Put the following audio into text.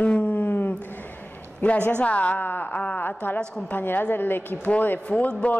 Gracias a todas las compañeras del equipo de fútbol.